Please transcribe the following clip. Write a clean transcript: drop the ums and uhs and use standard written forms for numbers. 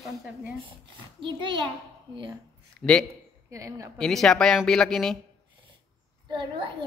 Konsepnya. Gitu ya? Iya. Dek, Kirain nggak ini siapa yang pilek ini? Dua-duanya.